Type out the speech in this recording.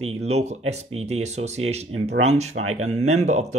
the local SPD association in Braunschweig and member of the